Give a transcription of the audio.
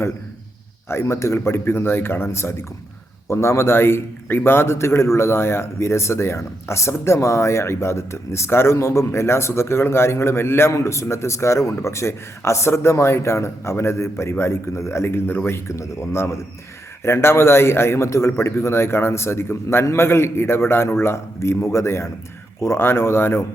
അയിമത്തുകൾ പഠിപ്പിക്കുന്നതായി കാണാൻ സാധിക്കും. ഒന്നാമതായി ഇബാദത്തുകളിലുള്ളതായ വിരസതയാണ്, അശ്രദ്ധമായ ഇബാദത്ത്. നിസ്കാരവും നോമ്പും എല്ലാ സുദക്കകളും കാര്യങ്ങളും എല്ലാം ഉണ്ട്, സുന്നത്ത് നിസ്കാരവും ഉണ്ട്. പക്ഷേ അശ്രദ്ധമായിട്ടാണ് അവനത് പരിപാലിക്കുന്നത് അല്ലെങ്കിൽ നിർവഹിക്കുന്നത്, ഒന്നാമത്. രണ്ടാമതായി അയിമത്തുകൾ പഠിപ്പിക്കുന്നതായി കാണാൻ സാധിക്കും നന്മകൾ ഇടപെടാനുള്ള വിമുഖതയാണ്. ഖുർആൻ ഓതാനോ